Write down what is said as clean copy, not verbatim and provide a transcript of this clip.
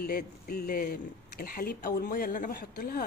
الحليب أو المية اللي أنا بحط لها.